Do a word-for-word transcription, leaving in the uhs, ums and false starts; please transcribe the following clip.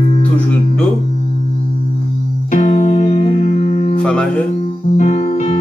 Toujours Do, Fa majeur.